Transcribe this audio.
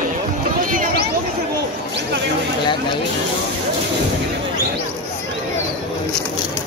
Black ahí.